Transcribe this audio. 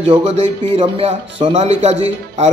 ଯୋଗଦେଇ P Ramya, Sonalika G, ଆର୍।